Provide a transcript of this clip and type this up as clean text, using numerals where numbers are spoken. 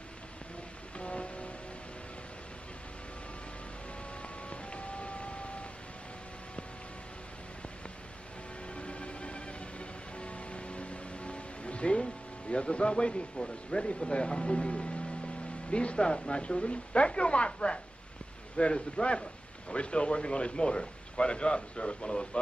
You see, the others are waiting for us, ready for their humble meal. Please start, my children. Thank you, my friend. Where is the driver? Well, we're still working on his motor. It's quite a job to service one of those buses.